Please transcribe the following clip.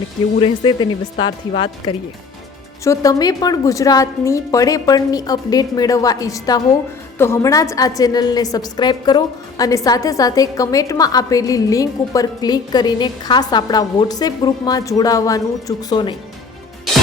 કેવું રહેશે તેની વિસ્તારથી વાત કરીએ. જો તમે પણ ગુજરાતની પડે પડની અપડેટ મેળવવા ઈચ્છતા હો તો હમણાં જ આ ચેનલને સબસ્ક્રાઈબ કરો અને સાથે સાથે કમેન્ટમાં આપેલી લિંક ઉપર ક્લિક કરીને ખાસ આપણા વોટ્સએપ ગ્રુપમાં જોડાવવાનું ચૂકશો નહીં.